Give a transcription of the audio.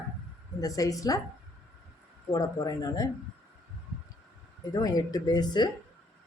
இந்த சைஸில் போட போகிறேன் நான். இதுவும் 8 பேஸு.